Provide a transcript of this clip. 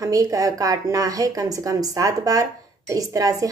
हमें काटना है कम से कम 7 बार। तो इस तरह से।